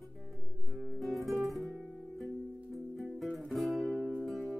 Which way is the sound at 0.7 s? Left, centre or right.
Centre.